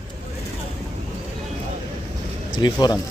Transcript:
34 అంత.